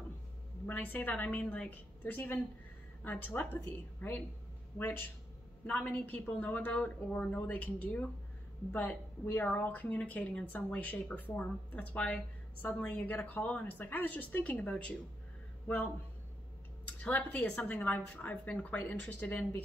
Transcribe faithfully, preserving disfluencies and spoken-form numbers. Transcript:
When I say that, I mean, like, there's even uh, telepathy, right? Which not many people know about or know they can do, but we are all communicating in some way, shape, or form. That's why suddenly you get a call and it's like, I was just thinking about you. Well, telepathy is something that I've, I've been quite interested in.